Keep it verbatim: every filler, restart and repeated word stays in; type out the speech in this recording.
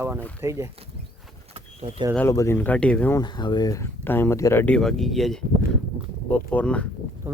આવવાના થઈ જાય. તો અત્યારે ચાલો બધીને કાઢીએ ભેહું. હવે ટાઈમ અત્યારે અઢી વાગી ગયા છે બપોરના.